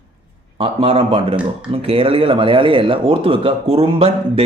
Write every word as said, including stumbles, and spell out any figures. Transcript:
ആത്മാറാം പാണ്ഡുരംഗോ ഒന്നും കേരളീയല്ല, മലയാളിയല്ല. ഓർത്തു വെക്കുക, കുറുമ്പൻ.